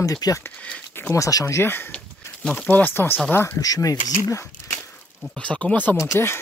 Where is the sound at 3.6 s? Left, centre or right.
Left.